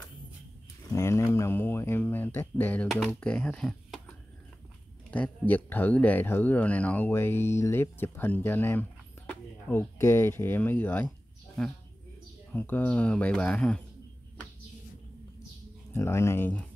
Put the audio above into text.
Nè anh em nào mua em test đề đều cho ok hết ha. Test giật thử đề thử rồi này nọ, quay clip chụp hình cho anh em ok thì em mới gửi ha. Không có bậy bạ ha. Loại này.